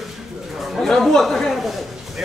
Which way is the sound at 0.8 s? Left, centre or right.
Centre.